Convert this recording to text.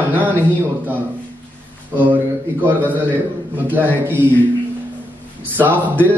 नहीं होता। और एक और गज़ल है, मतलब है कि साफ दिल।